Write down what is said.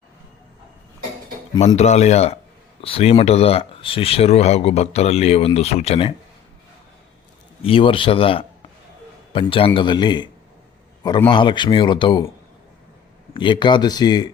ಮಂತ್ರಾಲಯ ಶ್ರೀಮಠದ ಶಿಷ್ಯರು ಹಾಗೂ ಭಕ್ತರಲ್ಲಿ ಒಂದು ಸೂಚನೆ. ಈ ವರ್ಷದ ಪಂಚಾಂಗದಲ್ಲಿ ವರಮಹಾಲಕ್ಷ್ಮಿ ವ್ರತವು ಏಕಾದಶಿ.